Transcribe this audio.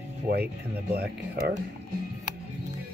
White and the black are.